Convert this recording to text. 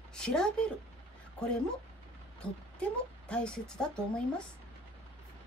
調べる、これもとっても大切だと思います。